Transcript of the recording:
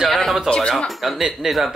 让他们走了，然后那段。